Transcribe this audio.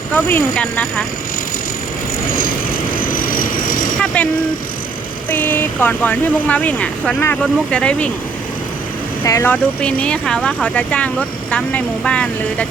ก็วิ่งกันนะคะ ถ้าเป็น ปีก่อนๆที่มุกมาวิ่งอ่ะ ส่วนมากรถมุกจะได้วิ่ง แต่รอดูปีนี้ค่ะ ว่าเขาจะจ้างรถดัมในหมู่บ้าน หรือจะ